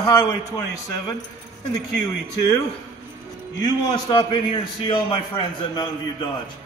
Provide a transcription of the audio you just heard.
Highway 27 and the QE2. You want to stop in here and see all my friends at Mountain View Dodge.